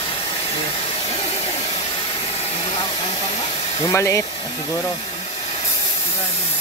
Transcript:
Yung maliit, siguro.